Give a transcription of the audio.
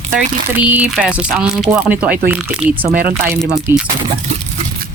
33 pesos. Ang kuha ko nito ay 28. So, meron tayong 5 piso, diba?